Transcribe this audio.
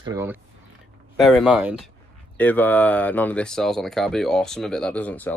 Gonna go on the... Bear in mind, if none of this sells on the car boot, or some of it that doesn't sell,